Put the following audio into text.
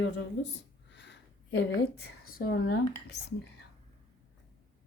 Evet. Sonra Bismillah.